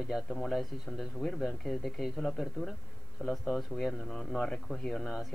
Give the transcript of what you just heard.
Ya tomó la decisión de subir. Vean que desde que hizo la apertura solo ha estado subiendo, no ha recogido nada hacia